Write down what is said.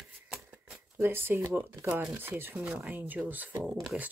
Let's see what the guidance is from your angels for August.